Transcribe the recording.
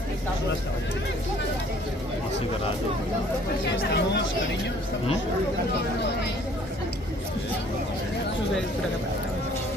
Masigurado. Estamos, cariño. Hmm?